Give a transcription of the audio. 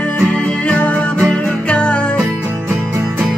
Any other guy.